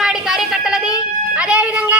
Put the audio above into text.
కార్యకర్తలది. అదేవిధంగా.